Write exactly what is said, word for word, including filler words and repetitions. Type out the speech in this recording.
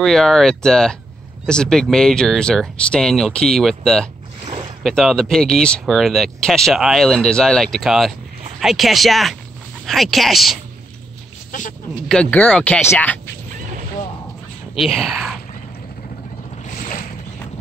Here we are at, uh, this is Big Majors or Staniel Cay with the, with all the piggies, or the Kesha Island as I like to call it. Hi, Kesha. Hi, Kesh. Good girl, Kesha. Yeah.